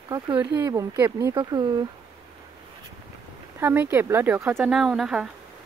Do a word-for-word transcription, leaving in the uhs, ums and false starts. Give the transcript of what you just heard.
ก็คือที่บุ๋มเก็บนี่ก็คือ ถ้าไม่เก็บแล้วเดี๋ยวเขาจะเน่านะคะ